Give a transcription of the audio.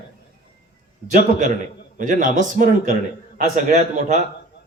जप करणे म्हणजे नामस्मरण करणे हा सगळ्यात मोठा.